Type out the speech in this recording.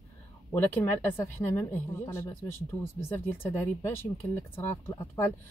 ولكن مع الأسف حنا ما مأهلينش. طلبات باش دوز بزاف ديال التداريب باش يمكن لك ترافق الأطفال.